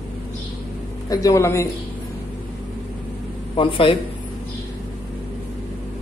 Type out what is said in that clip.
Example আমি 15।